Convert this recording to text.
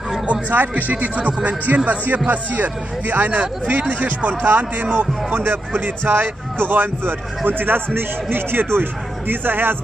Um zeitgeschichtlich zu dokumentieren, was hier passiert, wie eine friedliche Spontandemo von der Polizei geräumt wird. Und sie lassen mich nicht hier durch. Dieser Herr.